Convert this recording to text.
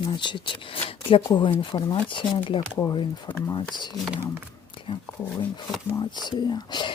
Значить, для кого інформація, для кого інформація, для кого інформація?